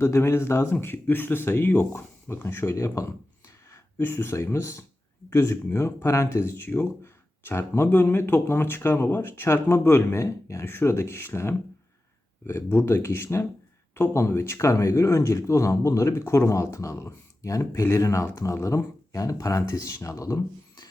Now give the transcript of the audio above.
Demeniz lazım ki üslü sayı yok. Bakın şöyle yapalım. Üslü sayımız gözükmüyor. Parantez içi yok. Çarpma bölme, toplama çıkarma var. Çarpma bölme, yani şuradaki işlem ve buradaki işlem toplama ve çıkarmaya göre öncelikle o zaman bunları bir koruma altına alalım. Yani pelerin altına alalım. Yani parantez içine alalım.